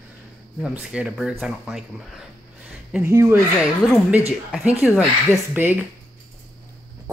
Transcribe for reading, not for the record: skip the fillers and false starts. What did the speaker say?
I'm scared of birds. I don't like them. And he was a little midget. I think he was like this big.